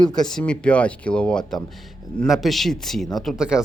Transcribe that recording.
7,5 кВт, там, напишіть ціну. А тут така.